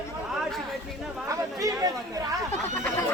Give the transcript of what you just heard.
Washing மெஷின்னா. அவன் பீ மெஷின்ங்கிறா.